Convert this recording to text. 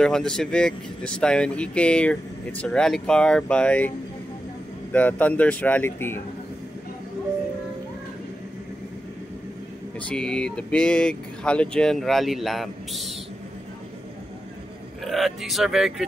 Honda Civic, this time in EK. It's a rally car by the Thunders Rally Team. You see the big halogen rally lamps. These are very